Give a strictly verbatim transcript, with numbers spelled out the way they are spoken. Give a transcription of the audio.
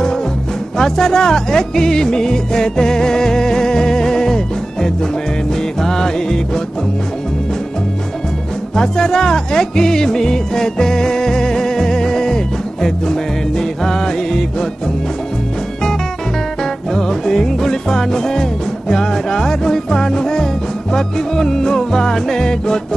ಅಸರ ಎಕಿ ಮಿ ಎದೆ ಎದುಮೆ ನಿಹಾಯಿ ಗೊತುಂ ಅಸರ ಎಕಿ ಮಿ ಎದೆ ಎದುಮೆ ನಿಹಾಯಿ ಗೊತುಂ ಲೋಪಿಂಗುಳಿ ಫಾನು ಹೇ ಯಾರಾ ರುಹಿ ಫಾನು ಹೇ ವಕಿವುನ್ನು ವಾನೆ ಗೊತು.